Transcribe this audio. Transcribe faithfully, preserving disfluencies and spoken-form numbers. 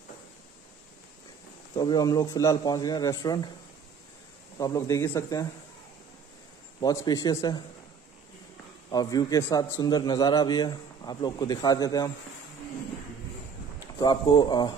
तो अभी हम लोग फिलहाल पहुंच गए हैं रेस्टोरेंट। तो आप लोग देख ही सकते हैं बहुत स्पेशियस है और व्यू के साथ सुंदर नज़ारा भी है। आप लोग को दिखा देते हैं हम। तो आपको।